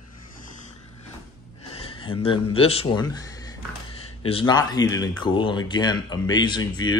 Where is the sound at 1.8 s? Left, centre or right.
Centre.